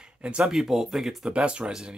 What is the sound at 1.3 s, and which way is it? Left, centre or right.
Speech, centre.